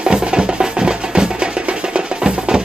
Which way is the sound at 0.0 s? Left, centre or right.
Right.